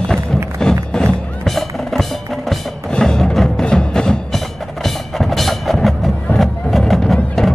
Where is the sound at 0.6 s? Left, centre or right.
Centre.